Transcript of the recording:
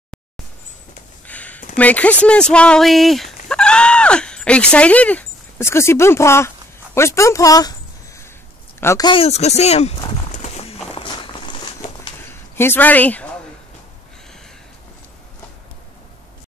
Merry Christmas, Wally. Ah! Are you excited? Let's go see Boompaw. Where's Boompaw? Okay, let's go see him. He's ready.